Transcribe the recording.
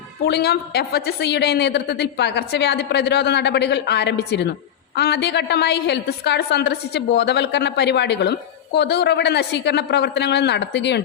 പുളിങ്ങോം FHCയുടെ നേതൃത്വത്തിൽ പകർച്ചവ്യാധി പ്രതിരോധ നടപടികൾ ആരംഭിച്ചിരുന്നു. ആദ്യഘട്ടമായി ഹെൽത്ത് സ്ക്വാഡ് സന്ദർശിച്ച് ബോധവൽക്കരണ പരിപാടികളും കൊതുക് ഉറവിട നശീകരണ പ്രവർത്തനങ്ങളും നടത്തുകയുണ്ടായി.